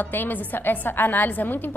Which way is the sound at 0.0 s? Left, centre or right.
Left.